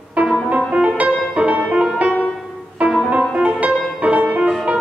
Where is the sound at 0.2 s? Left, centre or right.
Right.